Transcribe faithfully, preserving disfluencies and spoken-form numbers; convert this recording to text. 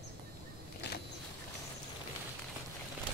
(no speech)